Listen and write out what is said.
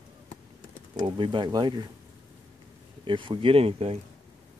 We'll be back later if we get anything.